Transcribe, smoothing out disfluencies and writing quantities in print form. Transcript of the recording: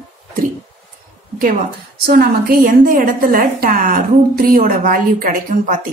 3. ஓகேவா? ஸோ நமக்கு எந்த இடத்துல ரூட் 3யோட வேல்யூ கிடைக்கும்னு பார்த்தீங்கன்னா.